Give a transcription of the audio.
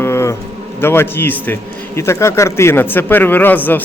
Давати їсти. І така картина. Це перший раз за